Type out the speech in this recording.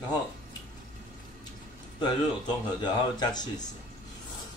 然后，对，就有综合掉，然后加 cheese。